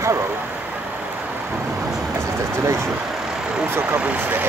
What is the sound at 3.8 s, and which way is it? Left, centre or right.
Speech, right.